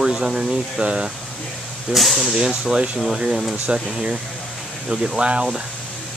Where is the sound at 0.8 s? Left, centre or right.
Right.